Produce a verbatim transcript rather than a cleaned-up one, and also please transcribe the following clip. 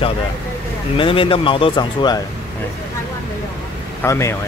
晓得，你们那边的毛都长出来了。嗯，台湾没有啊。台湾没有。